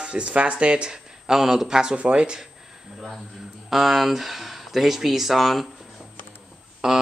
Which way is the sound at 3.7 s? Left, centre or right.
Centre.